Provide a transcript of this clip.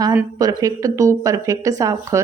छान परफेक्ट तूप, परफेक्ट साखर.